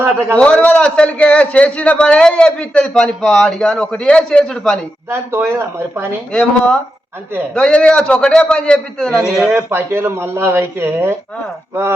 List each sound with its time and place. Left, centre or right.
0.3 s a man's voice: centre
5.0 s speech: right
6.3 s a man's voice: centre
9.5 s speech: right